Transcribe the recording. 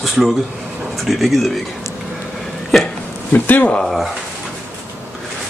Og slukket, fordi det gider vi ikke. Ja, men det var.